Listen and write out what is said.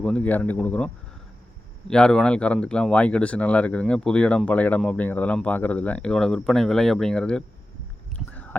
வந்து கேரண்டி கொடுக்குறோம். யார் வேணாலும் கறந்துக்கலாம். வாய் கடிச்சு நல்லா இருக்குதுங்க. புது இடம் பழைய இடம் அப்படிங்கிறதெல்லாம் பார்க்குறதில்ல. இதோட விற்பனை விலை அப்படிங்கிறது.